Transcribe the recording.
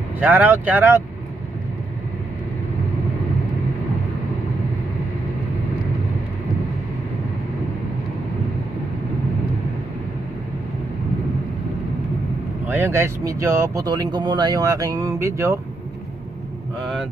Shout out, shout out. Ayun guys, medyo putulin ko muna yung aking video.